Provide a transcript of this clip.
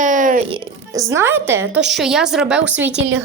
Знаєте, то що я зробив свій телеграм.